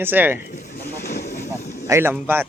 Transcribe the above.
Sir. Ay, lambat.